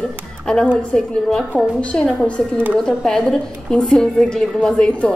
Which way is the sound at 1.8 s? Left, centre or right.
Left.